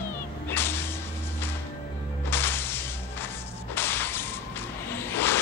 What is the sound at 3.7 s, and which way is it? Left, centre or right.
Whoosh, centre.